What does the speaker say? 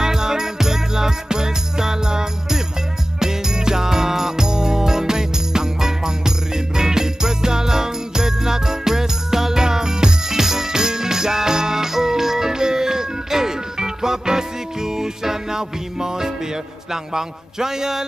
Along, dreadlocks press along, in Jah own way. Bang, bang, bang, brr, brr, press along, dreadlocks press along, in Jah own way. Hey, for persecution now we must bear. Slang bang, trial.